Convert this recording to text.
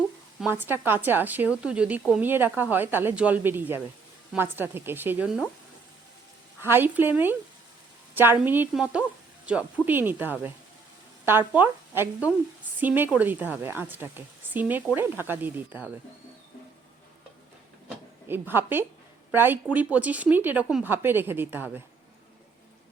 মাছটা কাঁচা, সেহেতু যদি কমিয়ে রাখা হয় তাহলে জল বেরিয়ে যাবে মাছটা থেকে, সেজন্য হাই ফ্লেমেই 4 মিনিট মতো ফুটিয়ে নিতে হবে। তারপর একদম সিমে করে দিতে হবে আঁচটাকে, সিমে করে ঢাকা দিয়ে দিতে হবে। এই ভাপে প্রায় 20-25 মিনিট এরকম ভাপে রেখে দিতে হবে।